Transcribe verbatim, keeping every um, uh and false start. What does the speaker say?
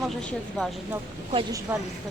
Może się zważyć. No, kładziesz walizkę.